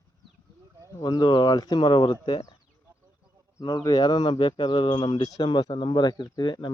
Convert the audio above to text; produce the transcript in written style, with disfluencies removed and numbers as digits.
ಒಂದು ಹಳಸಿ ಮರ ಬರುತ್ತೆ ನೋಡಿರಿ. ಯಾರನ್ನ ಬೇಕಾದ್ರೂ ನಮ್ಮ ಡಿಸ್ಕ್ರಿಪ್ಷನ್ ಬಾಕ್ಸಲ್ಲಿ ನಂಬರ್ ಹಾಕಿರ್ತೀವಿ. ನಮ್ಮ.